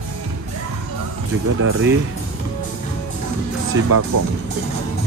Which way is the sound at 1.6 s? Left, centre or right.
Right.